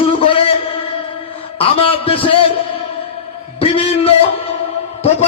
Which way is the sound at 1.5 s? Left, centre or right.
Left.